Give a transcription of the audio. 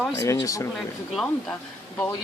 A ja nie Słuchajcie, w ogóle jak surfuję. Wygląda, bo